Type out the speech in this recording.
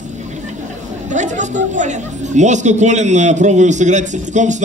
Давайте Moscow Calling. Moscow Calling пробуем сыграть целиком.